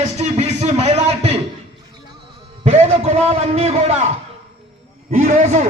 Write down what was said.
ST, BC, minority పేద కులాలన్నీ కూడా ఈరోజు.